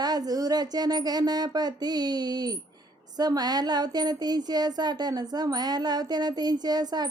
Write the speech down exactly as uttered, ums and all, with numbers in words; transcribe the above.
राजूरचन गणपती. समय लावते न तीनशे साठ न समय लावते न तीनशे साठ.